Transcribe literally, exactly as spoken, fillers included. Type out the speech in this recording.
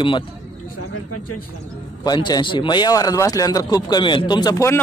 किंमत पंच्याऐंशी. मग या वारात बसल्यानंतर खूप कमी होईल. तुमचा फोन.